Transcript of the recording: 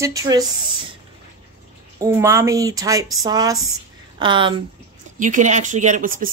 Citrus umami type sauce. You can actually get it with specific.